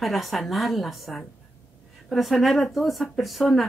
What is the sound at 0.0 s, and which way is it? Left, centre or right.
Speech, centre.